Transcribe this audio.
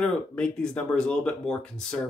Going to make these numbers a little bit more conservative.